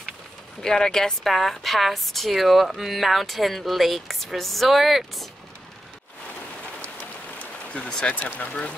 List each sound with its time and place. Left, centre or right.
0.6 s speech: centre
1.2 s speech: centre
7.7 s speech: left